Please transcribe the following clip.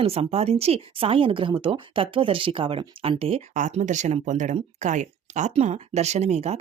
సంపాదించి సాయి అనుగ్రహముతో తత్వదర్శి కావడం అంటే ఆత్మదర్శనం పొందడం కాయ. ఆత్మ దర్శనమేగాక.